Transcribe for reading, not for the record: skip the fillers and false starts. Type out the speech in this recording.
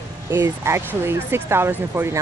is actually $6.49.